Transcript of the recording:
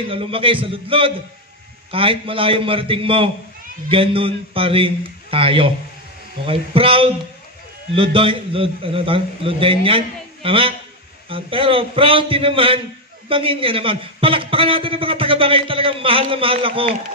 Na lumaki sa Ludlod, kahit malayong marating mo, ganun pa rin tayo. Okay, proud Ludenian, tama? Pero proud din naman, Bangin niya naman. Palakpakan natin ang mga taga-Bangin, talagang mahal na mahal ako.